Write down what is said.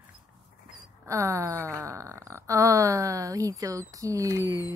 Oh, he's so cute.